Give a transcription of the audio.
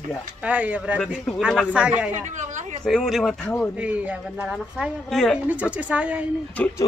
Ah iya, berarti anak saya ya. Saya umur 5 tahun. Iya benar, anak saya berarti. Iya. Ini cucu saya ini. Cucu.